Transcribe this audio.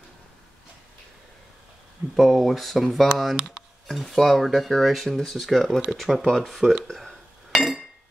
Bowl with some vine and flower decoration. This has got like a tripod foot.